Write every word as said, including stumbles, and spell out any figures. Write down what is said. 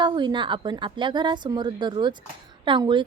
होईना आपण आपल्या घरासमोर दररोज रांगोळी.